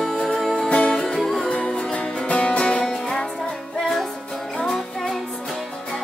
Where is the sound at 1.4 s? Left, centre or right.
Left.